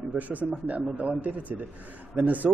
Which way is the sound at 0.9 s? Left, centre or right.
Right.